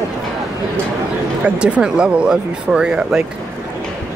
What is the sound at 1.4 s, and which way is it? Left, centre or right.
Speech, centre.